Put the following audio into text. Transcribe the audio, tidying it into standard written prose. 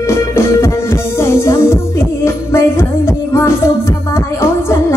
มีแฟนให้ใจช้ำทั้งปีไม่เคยมีความสุขสบายโอ้ยฉัน